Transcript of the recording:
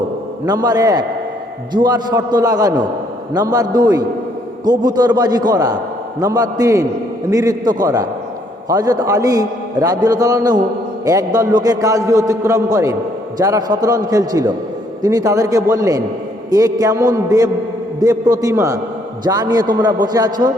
Number 1, জুয়ার শর্ত লাগানো। নাম্বার 2, কবুতরবাজি করা। নাম্বার 3, নৃত্য করা। হযরত আলী রাদিয়াল্লাহু আনহু একদল লোকের কাছ দিয়ে অতিক্রম করেন যারা শতরঞ্জ খেলছিল। তিনি তাদেরকে বললেন, এ কেমন দেব প্রতিমা যা নিয়ে তোমরা বসে আছো?